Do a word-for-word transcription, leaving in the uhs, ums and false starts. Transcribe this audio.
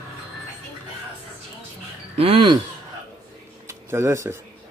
I think the house is changing him. Mmm. Delicious.